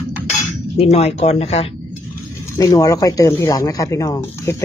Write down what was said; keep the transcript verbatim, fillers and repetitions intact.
นิดหน่อยก่อนนะคะ ไม่นัวแล้วค่อยเติมทีหลังนะคะ พี่น้องเฮ็ดไป